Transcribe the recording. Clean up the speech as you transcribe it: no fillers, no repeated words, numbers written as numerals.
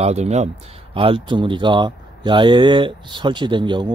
놔두면 알둥우리가 야외에 설치된 경우.